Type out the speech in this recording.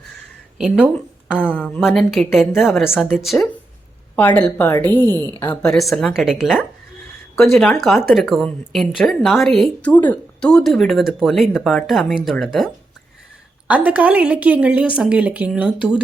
இன்னும் மன்னன் கிட்டேருந்து அவரை சந்தித்து பாடல் பாடி பரிசெல்லாம் கிடைக்கல. கொஞ்ச நாள் காத்திருக்கவும் என்று நாரையை தூது விடுவது போல இந்த பாட்டு அமைந்துள்ளது. அந்த கால இலக்கியங்கள்லையும் சங்க இலக்கியங்களும் தூது.